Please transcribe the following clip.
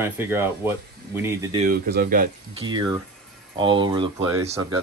Trying to figure out what we need to do because I've got gear all over the place. I've got